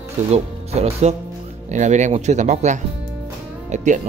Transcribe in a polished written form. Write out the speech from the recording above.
Sử dụng sợ nó xước nên là bên em còn chưa dám bóc ra. Đấy, tiện.